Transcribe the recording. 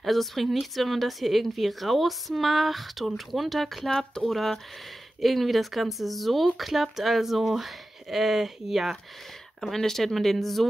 Also es bringt nichts, wenn man das hier irgendwie rausmacht und runterklappt oder irgendwie das Ganze so klappt. Also, ja, am Ende stellt man den so.